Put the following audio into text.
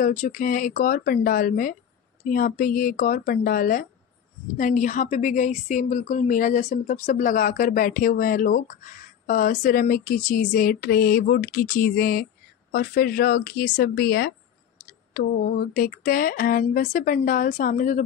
चल चुके हैं एक और पंडाल में। तो यहाँ पे ये एक और पंडाल है एंड यहाँ पे भी गई सेम बिल्कुल मेला जैसे, मतलब सब लगा कर बैठे हुए हैं लोग। सिरेमिक की चीज़ें, ट्रे, वुड की चीज़ें और फिर रग, ये सब भी है। तो देखते हैं। एंड वैसे पंडाल सामने से तो।